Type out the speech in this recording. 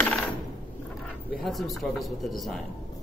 We had some struggles with the design.